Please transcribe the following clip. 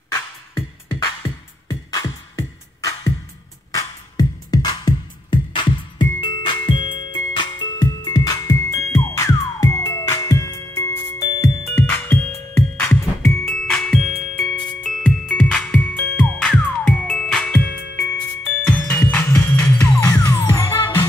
(no speech)